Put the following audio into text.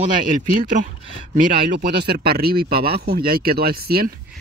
El filtro, mira, ahí lo puedo hacer para arriba y para abajo, ya ahí quedó al 100.